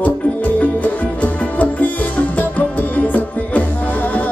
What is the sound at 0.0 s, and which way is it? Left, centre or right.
Music, left.